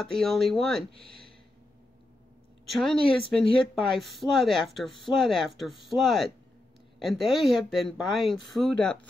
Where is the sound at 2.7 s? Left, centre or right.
Centre.